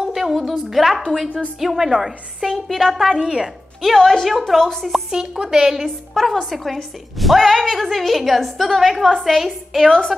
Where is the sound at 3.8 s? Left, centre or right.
Centre.